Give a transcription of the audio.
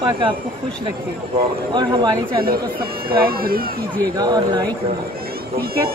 पाक आपको खुश रखे और हमारे चैनल को सब्सक्राइब ज़रूर कीजिएगा और लाइक भी, ठीक है।